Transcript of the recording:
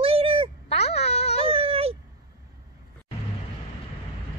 Later. Bye. Bye.